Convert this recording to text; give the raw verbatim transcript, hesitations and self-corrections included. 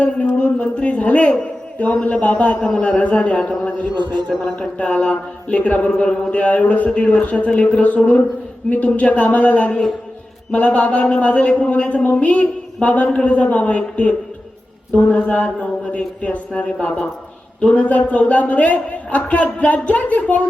निवडून मंत्री झाले तेव्हा म्हणलं, बाबा, आता मला रजा द्या, आता मला घरी बसायचं, मला कंटाळा आला, लेकराबरोबर होऊ द्या. एवढंसं दीड वर्षाचं लेकरं सोडून मी तुमच्या कामाला लागले. मला बाबांना, माझं लेकरू म्हणायचं, मम्मी, बाबांकडे जा, बाबा एकटे आहेत. दोन हजार नऊ मध्ये एकटे असणारे बाबा दोन हजार चौदा मध्ये अख्ख्या राज्याची फौज.